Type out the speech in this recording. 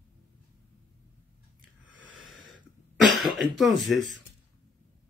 Entonces,